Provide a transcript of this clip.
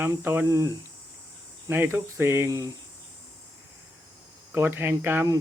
ตนในทุกสิ่ง กฎแห่งกรรม